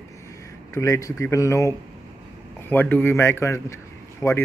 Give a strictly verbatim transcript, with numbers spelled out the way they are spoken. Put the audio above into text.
to let you people know what do we make and what is.